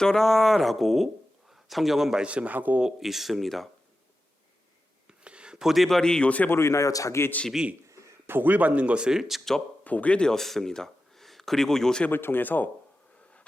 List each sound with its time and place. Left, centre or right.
0.0 s speech: centre
2.2 s a man's voice: right
2.8 s speech: centre
5.0 s a sound: right
5.6 s speech: centre
6.0 s speech: centre
6.5 s a man's voice: left
7.9 s a sound: right
8.3 s speech: right
9.0 s speech: centre
9.8 s speech: left
10.3 s speech: centre
12.1 s speech: left